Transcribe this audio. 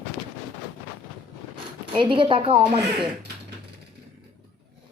এইদিকে তাকাও, আমার দিকে।